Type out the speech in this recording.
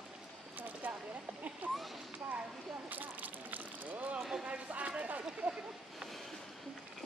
ចាក់ទៀតប៉ាវាចាក់ អឺមកថ្ងៃស្អាតទេទៅ។